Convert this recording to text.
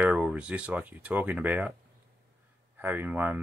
Variable resistor like you're talking about, having one